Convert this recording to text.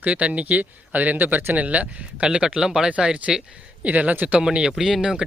தண்ணிக்கு, அதில் எந்த பிரச்சனை இல்லை. கல் கட்டெல்லாம் பழசாயிருச்சு. இதெல்லாம் சுத்தம் பண்ணி எப்படியும் இன்னும்.